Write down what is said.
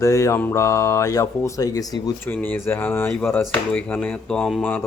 আমরা আইয়া পৌঁছাই গেছি, বুঝছই নি, যেখানে আইবার আছিল ওইখানে। তো আমার।